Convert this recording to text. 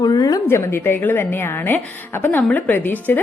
ഫുള്ളും ജമന്തി തൈകൾ തന്നെയാണ്. അപ്പം നമ്മൾ പ്രതീക്ഷിച്ചത്